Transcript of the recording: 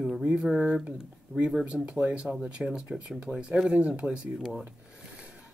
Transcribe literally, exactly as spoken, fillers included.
A reverb, reverb's in place, all the channel strips are in place, everything's in place that you'd want.